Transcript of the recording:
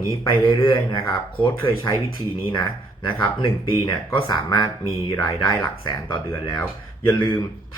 นี้ไปเรื่อยๆนะครับ โค้ชเคยใช้วิธีนี้นะครับ 1 ปีเนี่ยก็สามารถมีรายได้หลักแสนต่อเดือนแล้ว อย่าลืม